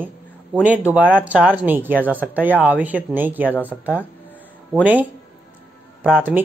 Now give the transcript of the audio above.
उन्हें दोबारा चार्ज नहीं किया जा सकता या आवेशित नहीं किया जा सकता, उन्हें प्राथमिक।